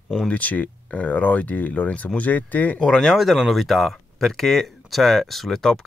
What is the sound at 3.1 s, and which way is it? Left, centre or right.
Speech, centre.